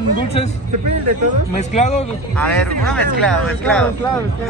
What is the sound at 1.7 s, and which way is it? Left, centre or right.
Speech, centre.